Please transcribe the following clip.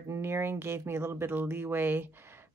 Nearing gave me a little bit of leeway.